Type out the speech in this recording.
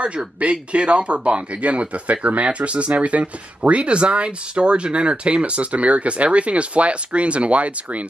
Big kid upper bunk, again with the thicker mattresses and everything. Redesigned storage and entertainment system here because everything is flat screens and wide screens.